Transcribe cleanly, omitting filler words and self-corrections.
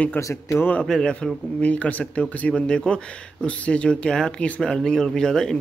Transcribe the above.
कर सकते हो, अपने रेफर भी कर सकते हो किसी बंदे को, उससे जो क्या है आपकी इसमें अर्निंग और भी ज़्यादा।